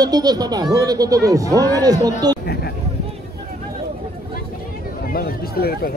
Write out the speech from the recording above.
Con tucos, papá, jóvenes con tucos. Jóvenes con tucos. Hermanos,